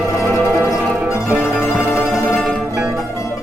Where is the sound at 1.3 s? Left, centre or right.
Centre.